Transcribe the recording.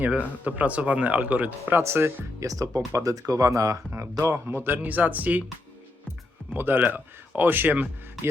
Dopracowany algorytm pracy. Jest to pompa dedykowana do modernizacji. Modele 8,